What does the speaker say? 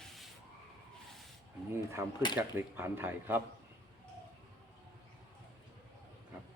อันนี้ทำขึ้นจากเหล็กผานไถครับ